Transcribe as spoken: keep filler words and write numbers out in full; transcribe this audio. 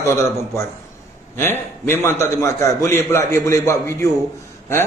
Tuan-tuan dan puan-puan. Eh, memang tak terima akal. Boleh pula dia boleh buat video. Eh?